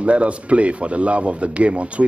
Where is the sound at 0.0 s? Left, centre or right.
Right.